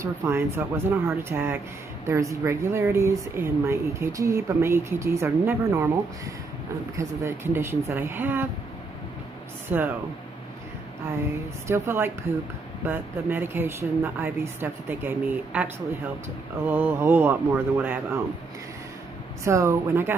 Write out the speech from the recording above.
Were fine, so it wasn't a heart attack. There's irregularities in my EKG, but my EKGs are never normal because of the conditions that I have. So I still feel like poop, but the medication, the IV stuff that they gave me absolutely helped a whole lot more than what I have at home. So when I got